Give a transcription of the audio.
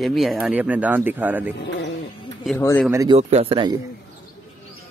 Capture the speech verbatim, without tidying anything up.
ये भी है यार, ये अपने दांत दिखा रहा है, देखो ये हो, देखो मेरे जोक पे हंस रहा है ये।